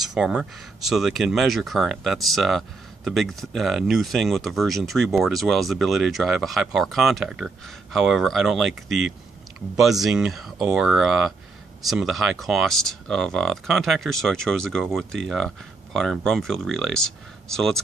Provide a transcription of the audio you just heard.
Transformer so they can measure current. That's the big new thing with the version 3 board, as well as the ability to drive a high power contactor. However, I don't like the buzzing or some of the high cost of the contactor, so I chose to go with the Potter and Brumfield relays. So let's